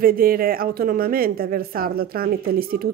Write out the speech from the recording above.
Vedere autonomamente a versarlo tramite l'istituto.